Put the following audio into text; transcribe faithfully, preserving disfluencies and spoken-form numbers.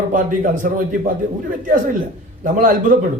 Party, conservative party, ഒരു വ്യത്യാസമില്ല. നമ്മൾ അത്ഭുതപ്പെടും.